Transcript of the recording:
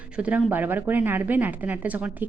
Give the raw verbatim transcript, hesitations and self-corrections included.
সুতরাং বারবার করে নাড়বে, নাড়তে নাড়তে যখন ঠিক।